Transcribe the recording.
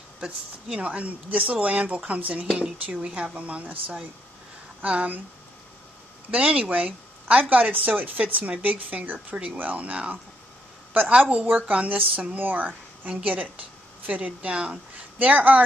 But, you know, and this little anvil comes in handy too. We have them on the site. But anyway, I've got it so it fits my big finger pretty well now. But I will work on this some more and get it fitted down. There are